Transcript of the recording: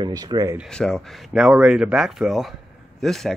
Finished grade. So now we're ready to backfill this section.